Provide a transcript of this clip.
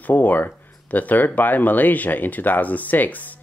The third by Malaysia in 2006.